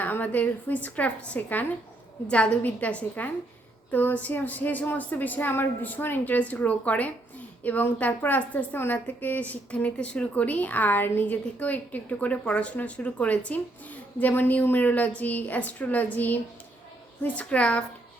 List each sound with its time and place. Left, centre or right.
0.0 s a woman's voice: left